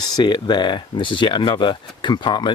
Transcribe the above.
See it there, and this is yet another compartment.